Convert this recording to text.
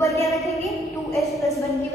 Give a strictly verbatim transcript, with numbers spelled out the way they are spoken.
ऊपर क्या रखेंगे? To S plus one की।